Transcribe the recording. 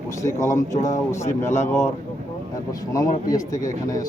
OC Kalamchoura, OC Melaghar, তারপর Sonamura PS থেকে এখানে।